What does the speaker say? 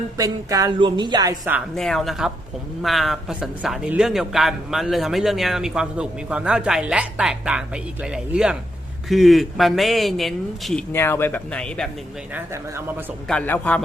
เป็นการรวมนิยาย 3 แนวนะครับ ผมมาผสมผสานในเรื่องเดียวกัน มันเลยทำให้เรื่องนี้มีความสนุกมีความน่าสนใจและแตกต่างไปอีกหลาย ๆ เรื่อง คือมันไม่เน้นฉีกแนวไปแบบไหนแบบหนึ่งเลยนะ แต่มันเอามาผสมกันแล้วความ